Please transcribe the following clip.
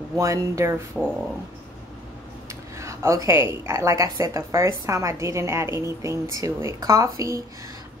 Wonderful. Okay, like I said, the first time I didn't add anything to it. Coffee.